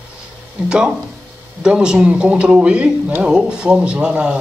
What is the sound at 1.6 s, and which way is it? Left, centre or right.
Speech, centre.